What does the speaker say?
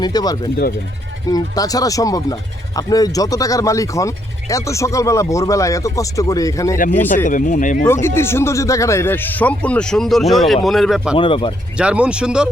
নিতে পারবেন। নিতে পারবেন। তাছাড়া সম্ভব না। আপনি যত টাকার মালিক হন, এত সকালবেলা ভোরবেলায় এত কষ্ট করে এখানে এসে এটা মন থাকতে হবে, মন, এই মন। প্রকৃতির সৌন্দর্য দেখাটা এটা সম্পূর্ণ সৌন্দর্য, এই মনের ব্যাপার। মনের ব্যাপার। যার মন সুন্দর।